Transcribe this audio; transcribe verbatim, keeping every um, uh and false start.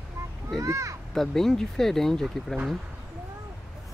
Ele tá bem diferente aqui pra mim.